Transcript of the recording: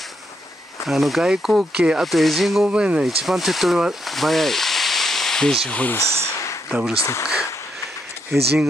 外向傾、あとエジングを覚えるのは一番手っ取り早い練習法です。ダブルストック。エジング。